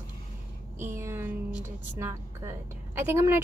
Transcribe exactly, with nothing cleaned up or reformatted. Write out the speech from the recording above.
And it's not good. I think I'm gonna